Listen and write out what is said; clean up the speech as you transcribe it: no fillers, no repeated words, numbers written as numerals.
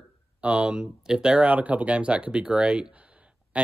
If they're out a couple games, that could be great.